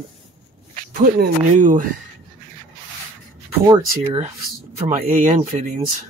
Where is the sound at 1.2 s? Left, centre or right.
Right.